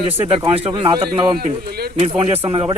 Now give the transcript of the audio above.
చేస్తే ఇద్దరు కానిస్టేబుల్ నా తరపున పంపిండు. నేను ఫోన్ చేస్తున్నా కాబట్టి.